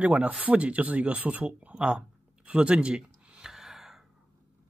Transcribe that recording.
极管的负极就是一个输出啊，输出正极。